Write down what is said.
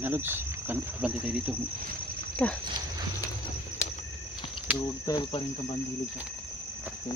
Na Lods, abante tayo dito. Ka. Pero huwag tayo pa rin kabante, Lods, ah.